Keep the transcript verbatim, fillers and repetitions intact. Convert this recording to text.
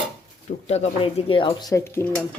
টুকটাক আবার এদিকে আউটসাইড কিনলাম।